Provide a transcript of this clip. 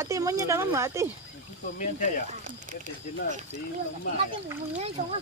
Tí muốn như đó mà tí. Tôi miên thế à? Cái tiền chính là tí mà.